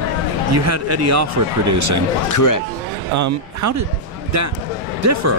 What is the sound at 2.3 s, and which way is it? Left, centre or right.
Speech, left.